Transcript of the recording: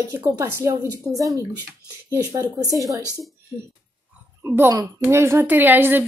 E compartilhar o vídeo com os amigos. E eu espero que vocês gostem. Bom, meus materiais da